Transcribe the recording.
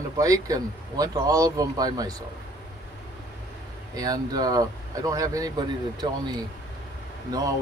The bike and went to all of them by myself. And I don't have anybody to tell me, no,